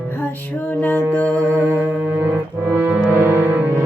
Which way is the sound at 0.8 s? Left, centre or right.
Left.